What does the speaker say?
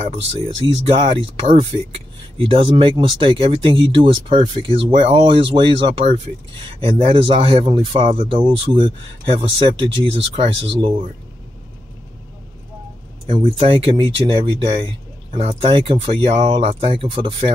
Bible says. He's God. He's perfect. He doesn't make mistake. Everything he do is perfect. His way, all his ways are perfect. And that is our Heavenly Father, those who have accepted Jesus Christ as Lord. And we thank him each and every day. And I thank him for y'all. I thank him for the family.